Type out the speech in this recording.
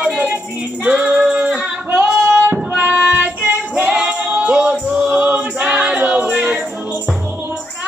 Kodwa ke. Kodwa umdlalo wethu.